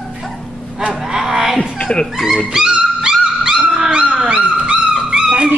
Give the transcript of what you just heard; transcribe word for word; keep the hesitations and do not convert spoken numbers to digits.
All right. He's gonna do it. Come on. Candy.